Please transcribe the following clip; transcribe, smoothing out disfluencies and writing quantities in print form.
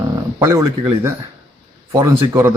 ಪಳೆಯುಳಿಕೆಗಳಿದೆ. Forensic ಅವರು.